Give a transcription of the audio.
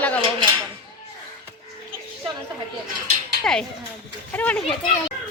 লাগাবো আমরা পরে। তাই আরে মানে হেঁটে।